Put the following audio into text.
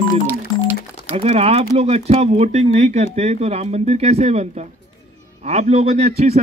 मंदिर बना। अगर आप लोग अच्छा वोटिंग नहीं करते तो राम मंदिर कैसे बनता? आप लोगों ने अच्छी।